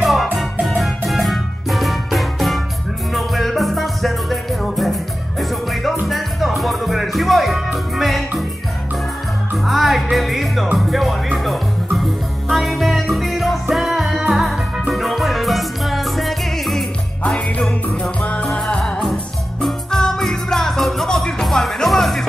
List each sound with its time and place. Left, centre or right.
0.0 s music: centre
9.7 s music: centre
18.2 s music: centre